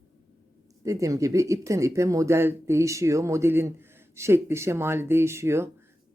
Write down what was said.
Dediğim gibi ipten ipe model değişiyor. Modelin şekli, şemali değişiyor.